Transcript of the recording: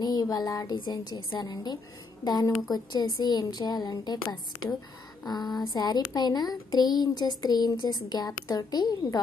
ఇవాళ డిజైన్ చేశానండి. దానికి వచ్చేసి ఏం చేయాలంటే ఫస్ట్ శారీ పైన 3 inches 3 inches gap తోటి.